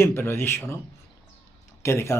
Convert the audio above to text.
Siempre lo he dicho, ¿no? Que de cada